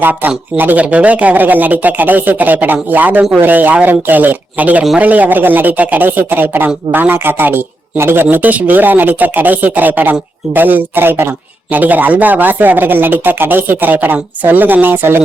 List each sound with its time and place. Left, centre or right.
0.0 s speech: right